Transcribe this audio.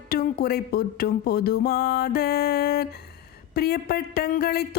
குறைப்புற்றும் பொதுமாதர் பிரியப்பட்டங்களை.